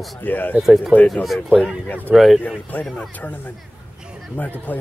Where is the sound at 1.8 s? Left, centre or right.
Left.